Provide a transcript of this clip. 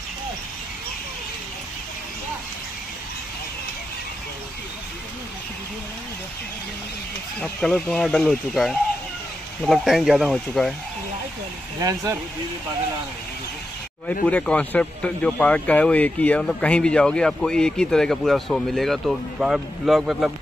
अब कलर तुम्हारा डल हो चुका है, मतलब टाइम ज़्यादा हो चुका है। सर भाई पूरे कॉन्सेप्ट जो पार्क का है वो एक ही है, मतलब कहीं भी जाओगे आपको एक ही तरह का पूरा शो मिलेगा। तो ब्लॉग मतलब।